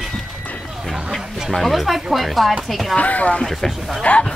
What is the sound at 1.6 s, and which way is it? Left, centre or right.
Speech, centre.